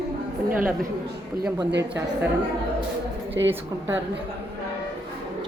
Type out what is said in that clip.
పుణ్యం పొందేది చేస్తారని చేసుకుంటారని.